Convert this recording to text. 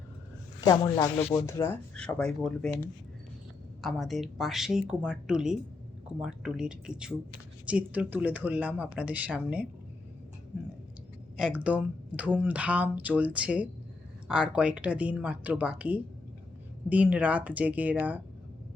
কেমন লাগলো বন্ধুরা সবাই বলবেন। আমাদের পাশেই কুমারটুলি, কুমারটুলির কিছু চিত্র তুলে ধরলাম আপনাদের সামনে। একদম ধুমধাম চলছে, আর কয়েকটা দিন মাত্র বাকি। দিন রাত জেগে এরা।